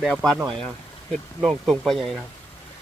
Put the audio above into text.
ได้เอาปลาหน่อยนะครับเฮ็ดลงตรงปลาใหญ่นะครับ